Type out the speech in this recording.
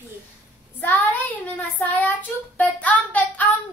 ዛሬ የምናሳያችሁ በጣም በጣም።